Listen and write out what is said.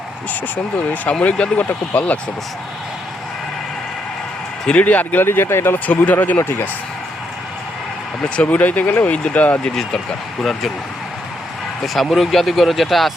বিশ্ব সুন্দর এই সামরিক জাদুঘরটা খুব ভালো লাগছে অবশ্য। 3D art gallery যেটা, এটা হলো ছবি উঠানোর জন্য ঠিক আছে। আপনি ছবি উঠাইতে গেলে ওই দুটা জিনিস দরকার ঘোরার জন্য। তো সামরিক জাদুঘর যেটা আছে।